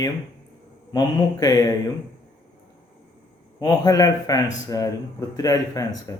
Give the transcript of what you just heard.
മമ്മൂക്കയെയും Mohanlal ഫാൻസുകാരും Prithviraj ഫാൻസുകാരും.